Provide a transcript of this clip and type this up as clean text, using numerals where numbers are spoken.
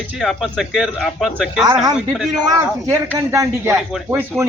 आपण चक्केर, आपण चक्केर। अरे हम डीपी रो सेर कन जान डिग्या। कोई कोनी।